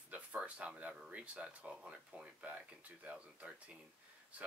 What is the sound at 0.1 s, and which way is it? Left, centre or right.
Speech, centre.